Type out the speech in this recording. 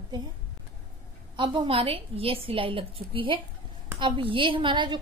हैं। अब हमारे ये सिलाई लग चुकी है। अब ये हमारा जो